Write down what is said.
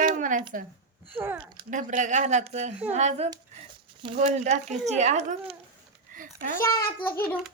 काय म्हणायचं? ढबरा घालायचं, अजून गोल टाकायची, अजून शाळातलं किडू.